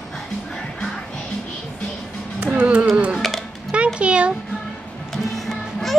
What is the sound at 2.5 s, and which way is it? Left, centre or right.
Music, right.